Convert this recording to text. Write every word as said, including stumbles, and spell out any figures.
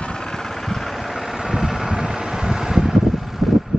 (no speech)